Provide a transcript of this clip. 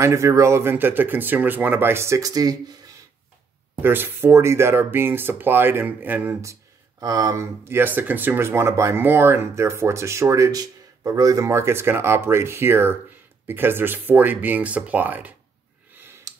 Kind of irrelevant that the consumers want to buy 60. There's 40 that are being supplied, and yes, the consumers want to buy more, and therefore it's a shortage, but really the market's going to operate here because there's 40 being supplied.